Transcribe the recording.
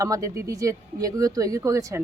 আমাদের দিদি যে ইয়েগুলো তৈরি করেছেন।